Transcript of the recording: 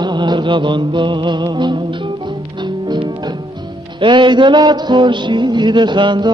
ارغوان باد، ای دلت خورشید خندان.